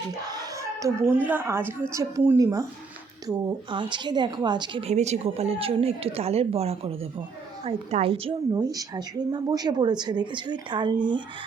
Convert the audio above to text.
তো বন্ধুরা, আজকে হচ্ছে পূর্ণিমা। তো আজকে দেখো, আজকে ভেবেছি গোপালের জন্য একটু তালের বড়া করে দেবো। আর তাই জন্যই শাশুড়ি মা বসে পড়েছে, দেখেছো ওই তাল নিয়ে।